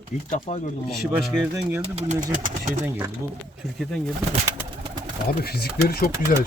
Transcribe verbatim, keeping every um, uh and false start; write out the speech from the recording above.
İlk defa gördüm vallahi. Dişi başka yerden geldi, bu Necip şeyden geldi. Bu Türkiye'den geldi de. Abi fizikleri çok güzel.